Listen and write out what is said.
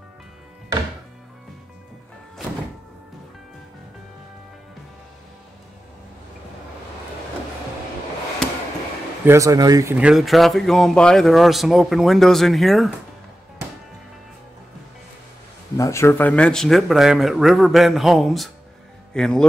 Yes, I know you can hear the traffic going by. There are some open windows in here. Not sure if I mentioned it, but I am at Riverbend Homes in